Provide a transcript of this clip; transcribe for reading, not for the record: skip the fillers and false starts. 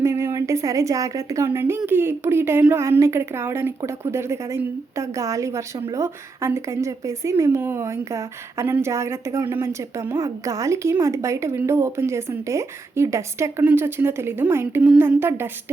మేమేమంటే సరే జాగ్రత్తగా ఉండండి, ఇంక ఇప్పుడు ఈ టైంలో అన్న ఇక్కడికి రావడానికి కూడా కుదరదు కదా ఇంత గాలి వర్షంలో, అందుకని చెప్పేసి మేము ఇంకా అన్నని జాగ్రత్తగా ఉండమని చెప్పాము. ఆ గాలికి మాది బయట విండో ఓపెన్ చేసుంటే ఈ డస్ట్ ఎక్కడి నుంచి వచ్చిందో తెలీదు, మా ఇంటి ముందంతా డస్ట్.